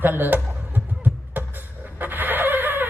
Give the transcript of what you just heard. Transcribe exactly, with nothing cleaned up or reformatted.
กันเลย